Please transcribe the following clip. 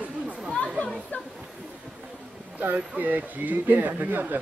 짧게 길게 그게.